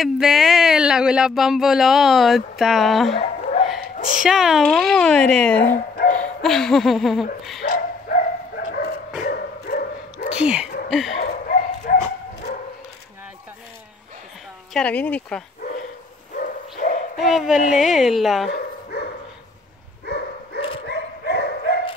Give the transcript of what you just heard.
Che bella quella bambolotta! Ciao amore! Chi è? Chiara, vieni di qua. Oh, bellella!